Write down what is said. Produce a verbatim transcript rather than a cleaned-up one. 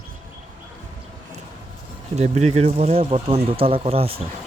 এটা ব্রিকের উপরে বর্তমান দোতলা করা আছে।